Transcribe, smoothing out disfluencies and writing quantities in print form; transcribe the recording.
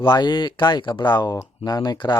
ไว้ใกล้กับเรานะในคร